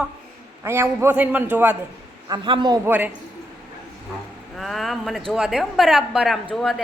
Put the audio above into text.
અહીંયા ઊભો થઈને મને જોવા દે. આમ હામો ઊભો રે. હા, મને જોવા દે હો, બરાબર આમ જોવા દે.